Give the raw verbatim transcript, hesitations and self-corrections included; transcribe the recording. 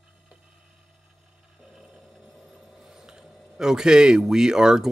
Okay, we are going.